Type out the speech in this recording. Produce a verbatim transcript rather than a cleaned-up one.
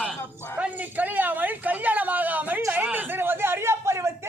கண்ணி கழியாமல் கல்யாணமாகாமல் ஐந்து சிறுவது அரிய பருவத்தில்.